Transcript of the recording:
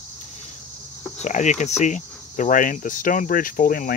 So as you can see, the writing, the Stonebridge Folding